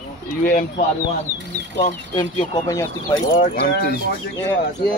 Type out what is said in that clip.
You M41, come empty your cup and your thing, boy. Yeah.